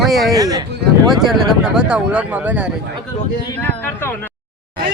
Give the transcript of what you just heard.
અહીંયા એ પહોંચે એટલે તમને બતાવું, વ્લોગમાં બનાવી રહેજો.